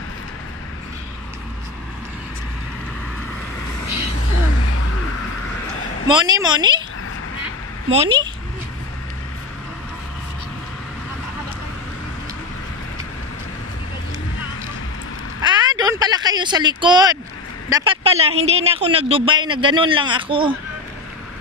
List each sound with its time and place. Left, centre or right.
6.1 s speech: centre
7.9 s speech: centre
15.4 s a sound: centre
17.6 s a man's voice: centre